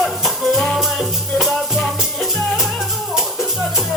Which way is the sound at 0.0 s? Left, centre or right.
Centre.